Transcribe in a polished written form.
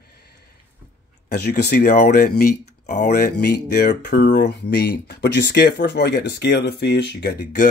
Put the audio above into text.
As you can see, there, all that meat there, pure meat. But you scale, first of all, you got to scale the fish, you got to gut.